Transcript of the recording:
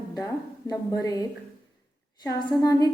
मुद्दा नंबर 1, शासनाने.